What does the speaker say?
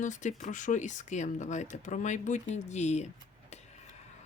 Про що і з ким? Давайте, про майбутні дії.